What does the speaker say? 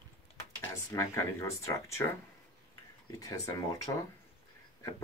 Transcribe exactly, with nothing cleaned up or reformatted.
Has mechanical structure. It has a motor, a